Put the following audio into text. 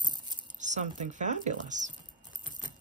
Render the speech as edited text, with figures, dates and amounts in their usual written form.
something fabulous.